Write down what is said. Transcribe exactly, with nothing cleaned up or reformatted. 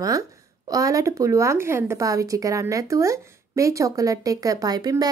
ඔයාලට පුළුවන් හැන්ද පාවිච්චි කරන්න නැතුව මේ චොකලට් එක පයිපින්.